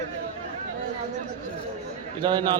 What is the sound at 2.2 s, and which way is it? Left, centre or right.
Speech, centre.